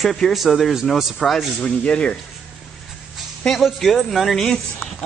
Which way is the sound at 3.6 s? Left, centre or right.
Centre.